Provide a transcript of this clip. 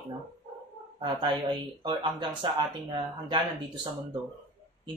No? Tayo ay, or hanggang sa ating hangganan dito sa mundo.